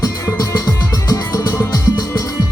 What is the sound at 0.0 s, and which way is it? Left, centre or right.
Music, left.